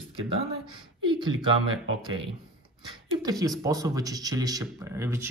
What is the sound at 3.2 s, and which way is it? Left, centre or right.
Speech, centre.